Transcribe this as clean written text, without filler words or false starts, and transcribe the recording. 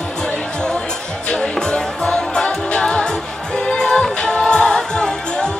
Người thôi, trời ngược vang bát ngàn, tiếng ca câu thương.